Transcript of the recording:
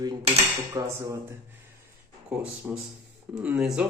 Він буде показувати космос. Не зовсім.